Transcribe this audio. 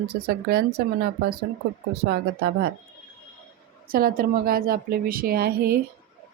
तुमचं सगळ्यांचं मनापासून खूप खूप स्वागत, आभार. चला तर मग आज आपला विषय आहे.